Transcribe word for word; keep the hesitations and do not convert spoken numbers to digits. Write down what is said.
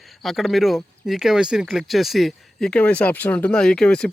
అక్కడ మీరు ఈకేవైసీని క్లిక్ చేసి ఈకేవైసీ ఆప్షన్ ఉంటుంది. ఆ ఈకేవైసీ.